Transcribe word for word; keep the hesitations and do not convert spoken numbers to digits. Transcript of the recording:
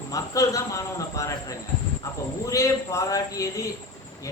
மக்கள் தான் மாணவனை பாராட்டுறாங்க. அப்போ ஊரே பாராட்டியது.